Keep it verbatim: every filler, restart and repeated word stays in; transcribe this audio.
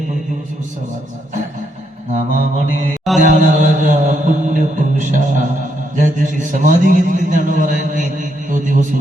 तो दिवस उत्सवाचा. नामा म्हणे ज्ञानराजा पुण्य पुरुषा. ज्या दिवशी समाधी घेतली ज्ञानोबारायांनी, तो दिवस.